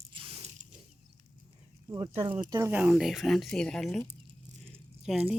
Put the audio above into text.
గుట్టలు గుట్టలుగా ఉండే ఫ్రెండ్స్ ఈ రాళ్ళు. చూడండి.